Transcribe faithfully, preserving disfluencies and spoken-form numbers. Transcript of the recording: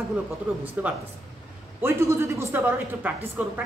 কতটুকু বুঝতে পারতেছো, ওইটুকু যদি বুঝতে পারো, একটু প্র্যাকটিস করো।